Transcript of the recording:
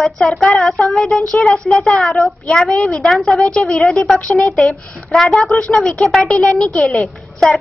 सरकार असंवेदनशील असल्याचा आरोप यावेळी विधानसभेचे विरोधी पक्षनेते राधाकृष्ण विखे पाटील यांनी केले.